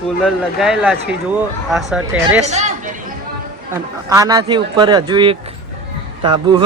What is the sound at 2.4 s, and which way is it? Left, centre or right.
Speech, right.